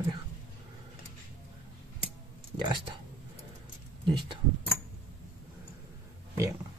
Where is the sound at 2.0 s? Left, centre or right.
Centre.